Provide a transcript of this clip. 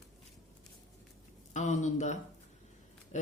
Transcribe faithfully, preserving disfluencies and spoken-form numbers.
Anında.